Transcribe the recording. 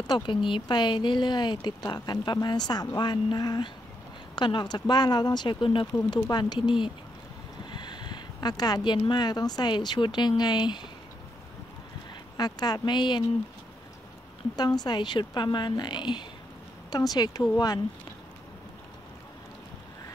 ตกอย่างนี้ไปเรื่อยๆ ติดต่อกันประมาณ 3 วันนะคะ ก่อนออกจากบ้านเราต้องเช็คอุณหภูมิทุกวันที่นี่ อากาศเย็นมากต้องใส่ชุดยังไง อากาศไม่เย็นต้องใส่ชุดประมาณไหน ต้องเช็คทุกวัน